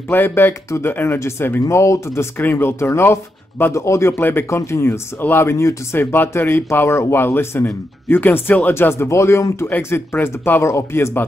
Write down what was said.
Playback to the energy saving mode, the screen will turn off, but the audio playback continues, allowing you to save battery power while listening. You can still adjust the volume. To exit, press the power or PS button.